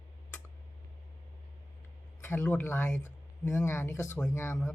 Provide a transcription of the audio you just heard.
แค่ลวดลายเนื้องานนี่ก็สวยงามแล้วครับ